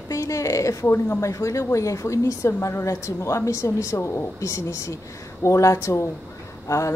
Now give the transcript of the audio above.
Pei le e foliga mai foi lea ua i ai foi nisi o le mamalu o le atunuu aemaise o nisi o pisinisi ua latou.